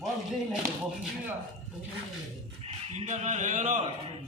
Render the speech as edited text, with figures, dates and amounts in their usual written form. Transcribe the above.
3টা হয়ে গেল।